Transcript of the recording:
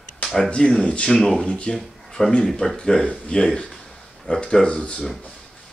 Отдельные чиновники, фамилии пока я их отказываться.